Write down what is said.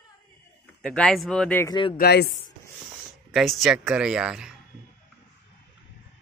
तो गाइस वो देख रहे हो guys, guys check करो यार।